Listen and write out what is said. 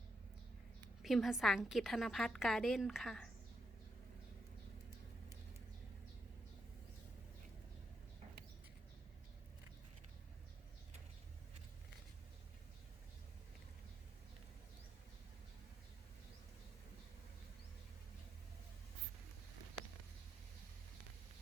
พิมพ์ภาษาอังกฤษธนพัฒน์การ์เด้นค่ะ